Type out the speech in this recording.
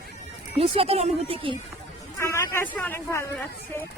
নুসরাতের অনুভূতি কি? আমার কাছে অনেক ভালো লাগছে।